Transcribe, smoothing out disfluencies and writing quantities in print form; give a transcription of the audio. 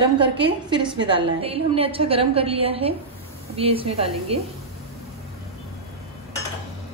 गरम करके फिर इसमें डालना है। तेल हमने अच्छा गरम कर लिया है, अब ये इसमें डालेंगे।